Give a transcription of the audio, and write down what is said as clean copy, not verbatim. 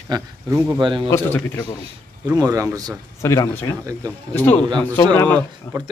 रुमको बारेमा कस्तो छ भित्रको रुम? रुमहरू राम्रो छ, सबै राम्रो छैन? एकदम जस्तो रुमहरू राम्रो छ। अब।